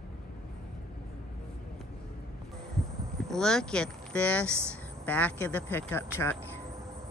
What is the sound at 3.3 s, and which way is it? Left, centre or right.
Speech, centre.